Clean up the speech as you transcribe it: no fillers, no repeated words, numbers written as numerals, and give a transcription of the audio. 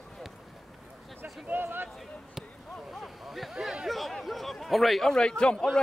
All right, Tom, all right.